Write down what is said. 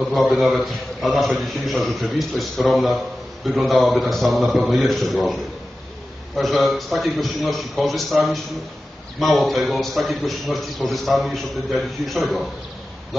To byłaby nawet ta nasza dzisiejsza rzeczywistość skromna, wyglądałaby tak samo na pewno jeszcze gorzej. Także z takiej gościnności korzystaliśmy. Mało tego, z takiej gościnności korzystamy jeszcze do dnia dzisiejszego.